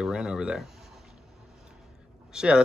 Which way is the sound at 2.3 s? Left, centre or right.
Centre.